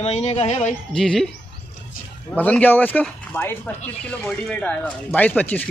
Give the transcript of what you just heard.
महीने का है भाई। जी जी। वजन क्या होगा इसका? 22-25 kilo body weight आएगा भाई। 22-25।